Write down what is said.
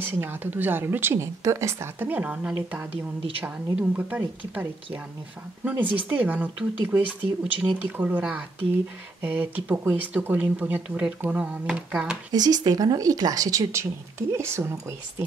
Insegnato ad usare l'uncinetto è stata mia nonna all'età di 11 anni, dunque parecchi parecchi anni fa. Non esistevano tutti questi uncinetti colorati, tipo questo con l'impugnatura ergonomica. Esistevano i classici uncinetti e sono questi.